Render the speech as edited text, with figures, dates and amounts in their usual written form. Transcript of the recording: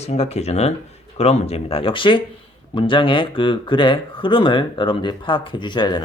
생각해주는 그런 문제입니다. 역시 문장의 그 글의 흐름을 여러분들이 파악해 주셔야 되는.